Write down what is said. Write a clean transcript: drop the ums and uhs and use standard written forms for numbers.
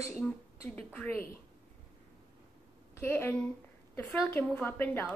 Into the gray. Okay, and the frill can move up and down.